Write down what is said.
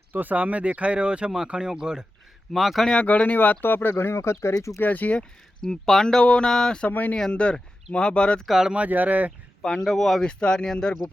તો સામે દેખાઈ રહ્યો છે માખણીયો ગઢ. માખણિયા ગઢની વાત તો આપણે ઘણી વખત કરી ચૂક્યા છીએ. પાંડવોના સમયની અંદર, મહાભારત કાળમાં જ્યારે પાંડવો આ વિસ્તારની અંદર ગુપ્ત